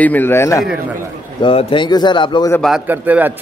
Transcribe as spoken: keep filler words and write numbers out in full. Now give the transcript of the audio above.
मिल रहा है ना? सही रेट मिल रहा है। तो thank you sir, आप लोगों से बात करते हुए अच्छा।